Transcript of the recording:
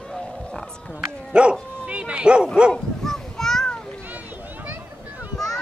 That's good.